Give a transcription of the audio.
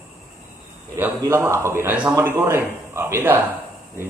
Jadi aku bilang, apa bedanya sama digoreng? Ah, beda. Dia